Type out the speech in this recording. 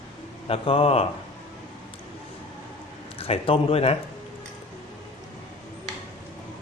แล้วก็ ไข่ต้มด้วยนะ